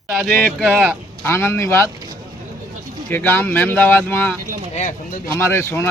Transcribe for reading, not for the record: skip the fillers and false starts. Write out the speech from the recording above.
આજે એક આનંદની વાત કે ગામ મહેમદાવાદમાં અમારે સોના.